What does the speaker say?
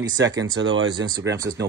Seconds, otherwise Instagram says no.